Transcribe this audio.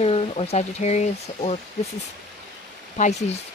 Or Sagittarius, or this is Pisces.